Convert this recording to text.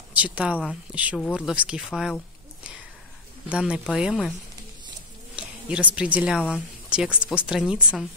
Читала еще вордовский файл данной поэмы и распределяла текст по страницам.